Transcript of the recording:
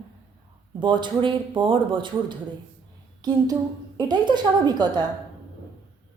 বছরের পর বছর ধরে। কিন্তু এটাই তো স্বাভাবিকতা।